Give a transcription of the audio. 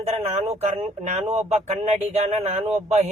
ನಾನು ಒಬ್ಬ ಕನ್ನಡಿಗನ, ನಾನು ಒಬ್ಬ.